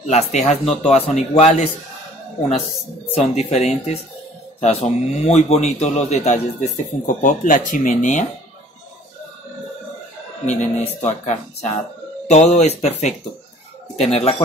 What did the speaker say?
Las tejas no todas son iguales, unas son diferentes. O sea, son muy bonitos los detalles de este Funko Pop. La chimenea. Miren esto acá. O sea, todo es perfecto. Tener la